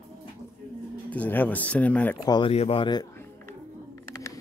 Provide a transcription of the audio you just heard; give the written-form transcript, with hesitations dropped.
Does it have a cinematic quality about it?